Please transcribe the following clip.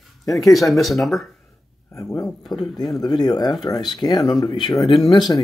And in case I miss a number, I will put it at the end of the video after I scan them to be sure I didn't miss any.